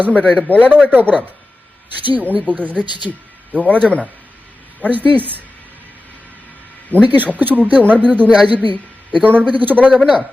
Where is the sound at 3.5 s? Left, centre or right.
Right.